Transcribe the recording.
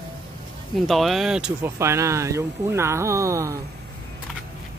Ntau 2 for 5 na, yuav pub nas.